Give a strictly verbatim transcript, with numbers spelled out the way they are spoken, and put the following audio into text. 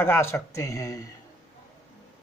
लगा सकते हैं।